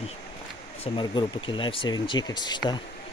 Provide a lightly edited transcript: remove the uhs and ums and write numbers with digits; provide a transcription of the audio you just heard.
سمر ګروپ کې life saving jackets شته.